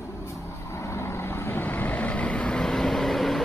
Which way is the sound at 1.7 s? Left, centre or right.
Left.